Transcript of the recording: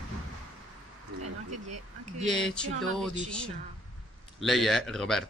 Anche 10, fino a una 12. decina. Lei è Roberta.